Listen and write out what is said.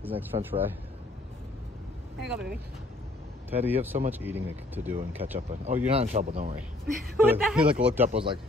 His next French fry. There you go, baby. Teddy, you have so much eating to do and catch up on. Oh, you're not in trouble, don't worry. What the heck? He looked up, was like,